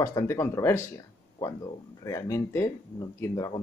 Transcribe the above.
Bastante controversia, cuando realmente no entiendo la